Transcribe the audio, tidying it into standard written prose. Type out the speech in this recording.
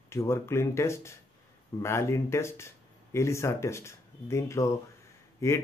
Tuberculin test, Malin test, ELISA test. దీంట్లో ఏ